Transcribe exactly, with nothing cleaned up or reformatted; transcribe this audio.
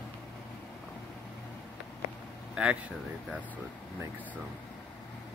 Um, actually, that's what makes them.